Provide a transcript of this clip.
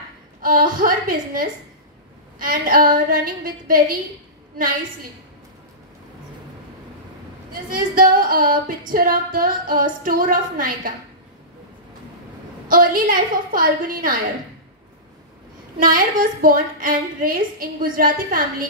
Her business and running with very nicely. This is the picture of the store of Nykaa. Early life of Falguni Nayar. Nair was born and raised in Gujarati family.